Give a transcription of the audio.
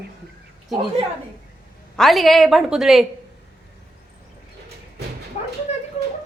चिंगी आली काय भांडकुदळे?